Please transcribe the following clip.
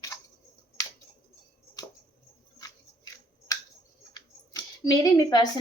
మీది మీ పర్సన్.